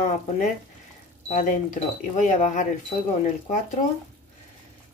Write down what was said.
Vamos a poner para adentro y voy a bajar el fuego en el 4.